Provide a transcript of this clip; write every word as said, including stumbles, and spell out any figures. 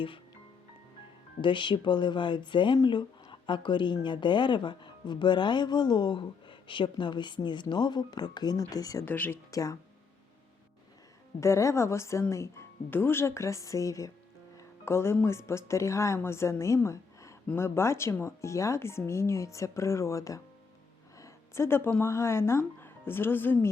Дощі поливають землю, а коріння дерева вбирає вологу, щоб навесні знову прокинутися до життя. Дерева восени дуже красиві. Коли ми спостерігаємо за ними, ми бачимо, як змінюється природа. Це допомагає нам зрозуміти,